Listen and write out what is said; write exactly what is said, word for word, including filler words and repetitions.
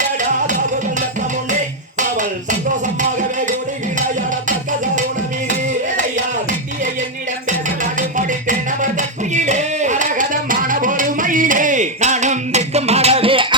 அவள் சந்தோஷமாகவே கூடி விளையாடத்தக்க தருணம் இது. ஐயா திட்டிய என்னிடம் பேசலாது மடித்தேன் அவர் தற்குயிலே. மரகதமான பொறுமையிலே நானும் திக்குமாகவே.